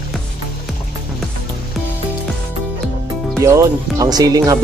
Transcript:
Yon, ang siling haba.